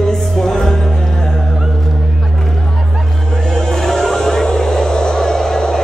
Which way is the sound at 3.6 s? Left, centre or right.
Centre.